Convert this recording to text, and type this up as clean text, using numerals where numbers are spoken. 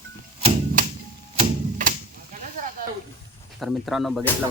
तर मित्रांनो, बघितलं.